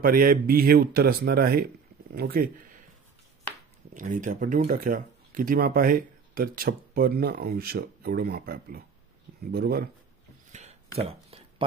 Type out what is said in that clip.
पर्याय बी हे उत्तर असणार आहे. ओके, आणि ते आपण लिहून टाकूया. किती माप आहे तर 56 अंश एवढं माप आहे आपलं, बरोबर. चला.